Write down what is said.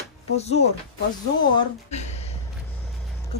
Позор, позор.